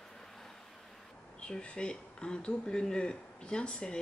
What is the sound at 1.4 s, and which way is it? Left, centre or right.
Speech, left.